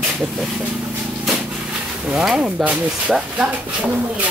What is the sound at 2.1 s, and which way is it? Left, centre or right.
Speech, centre.